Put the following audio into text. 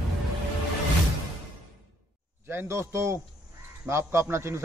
जय हिंद दोस्तों, मैं आपका अपना चीनू।